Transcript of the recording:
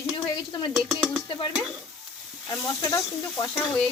ঝুড়ি হয়ে গেছে, তোমরা দেখলেই বুঝতে পারবে। আর মশলাটাও কিন্তু কষা হয়ে।